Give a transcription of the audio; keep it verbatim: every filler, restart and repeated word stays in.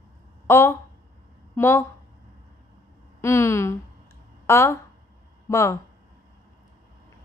O, M, M, A, M.